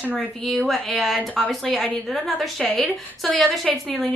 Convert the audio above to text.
Review, and obviously I needed another shade. So the other shade's Nearly.